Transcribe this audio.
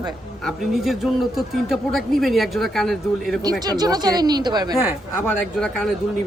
আপনি নিজের জন্য তো তিনটা প্রোডাক্ট নিবেনই, এক জোড়া কানের দুল এরকম একটা গিফটের জন্য চাইলে নিতে পারবেন। হ্যাঁ, আবার এক জোড়া কানের দুল নিবেন।